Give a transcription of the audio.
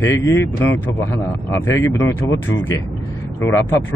배기 무동력 터보 하나, 배기 무동력 터보 2개, 그리고 라파.